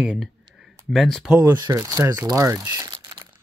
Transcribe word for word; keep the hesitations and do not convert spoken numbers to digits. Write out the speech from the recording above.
Men's polo shirt, size large.